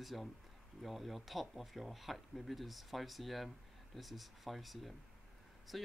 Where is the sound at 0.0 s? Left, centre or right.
Centre.